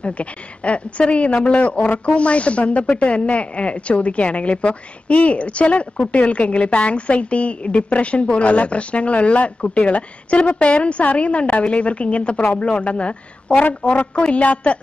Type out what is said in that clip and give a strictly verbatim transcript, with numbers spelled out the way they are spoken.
Okay sir, ഈ നമ്മൾ ഉറക്കവുമായിട്ട് ബന്ധപ്പെട്ട് തന്നെ ഏഹ്, ചോദിക്കുകയാണെങ്കിൽ ഇപ്പോൾ ഈ ചില കുട്ടികൾക്കെങ്കിലും ഇപ്പൊ ആങ്സൈറ്റി, ഡിപ്രഷൻ പോലുള്ള പ്രശ്നങ്ങളുള്ള കുട്ടികൾ ചിലപ്പോൾ പേരൻസ് അറിയുന്നുണ്ടാവില്ല ഇവർക്ക് ഇങ്ങനത്തെ പ്രോബ്ലം ഉണ്ടെന്ന്. ഉറ- ഉറക്കം ഇല്ലാത്ത.